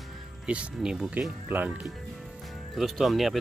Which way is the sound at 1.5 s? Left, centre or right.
Right.